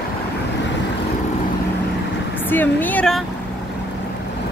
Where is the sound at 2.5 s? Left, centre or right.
Centre.